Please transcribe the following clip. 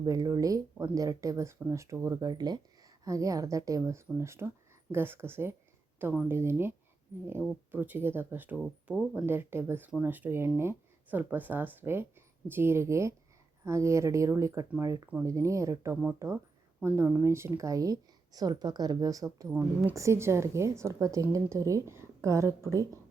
ಬೆಳ್ಳುಳ್ಳಿ, ಒಂದೆರಡು ಟೇಬಲ್ ಸ್ಪೂನಷ್ಟು ಹುರ್ಗಡ್ಲೆ, ಹಾಗೆ ಅರ್ಧ ಟೇಬಲ್ ಸ್ಪೂನಷ್ಟು ಗಸಗಸೆ ತೊಗೊಂಡಿದ್ದೀನಿ. ಉಪ್ಪು ರುಚಿಗೆ ತಕ್ಕಷ್ಟು ಉಪ್ಪು, ಒಂದೆರಡು ಟೇಬಲ್ ಸ್ಪೂನಷ್ಟು ಎಣ್ಣೆ, ಸ್ವಲ್ಪ ಸಾಸಿವೆ, ಜೀರಿಗೆ, ಹಾಗೆ 2 ಈರುಳ್ಳಿ ಕಟ್ ಮಾಡಿ ಇಟ್ಕೊಂಡಿದ್ದೀನಿ, 2 ಟೊಮೊಟೊ, ಒಂದು ಒಣಮೆಣ್ಸಿನ್ಕಾಯಿ, ಸ್ವಲ್ಪ ಕರಿಬೇವು ಸೊಪ್ಪು ತೊಗೊಂಡು ಮಿಕ್ಸಿ ಜಾರ್ಗೆ ಸ್ವಲ್ಪ ತೆಂಗಿನ ತುರಿ, ಖಾರದ ಪುಡಿ.